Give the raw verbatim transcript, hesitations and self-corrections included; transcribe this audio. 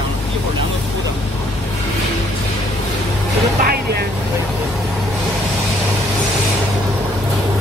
一会儿量个粗的，这个大一点。